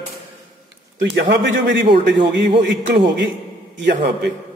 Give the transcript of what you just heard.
तो यहां पे जो मेरी वोल्टेज होगी वो इक्वल होगी यहां पे।